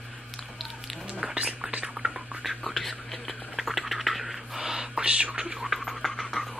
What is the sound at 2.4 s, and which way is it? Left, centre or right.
Whispering, centre.